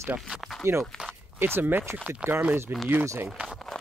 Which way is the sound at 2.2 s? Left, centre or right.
Centre.